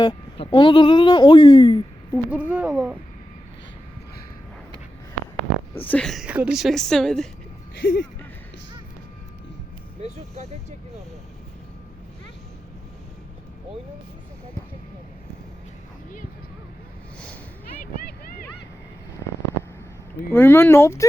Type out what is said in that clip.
Onu durdurdu. Oy. Durdurdu ya la. Konuşmak istemedi. Mesut kat edecektin orada. Oyunu unutursun, kat edecektin orada. Eymen ne yaptı?